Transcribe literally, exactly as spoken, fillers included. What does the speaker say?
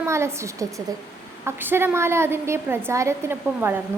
അക്ഷരമാല സൃഷ്ടിച്ചത്. അക്ഷരമാല അതിന്റെ പ്രചാരത്തിനൊപ്പം വളർന്നു.